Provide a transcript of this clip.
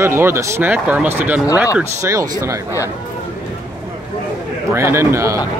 Good Lord, the snack bar must have done record sales tonight, Ron. Brandon.